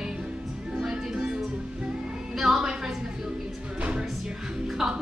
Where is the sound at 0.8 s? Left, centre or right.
Centre.